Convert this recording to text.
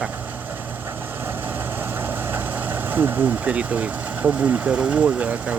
У бункері, то есть по бункеру возить, а це.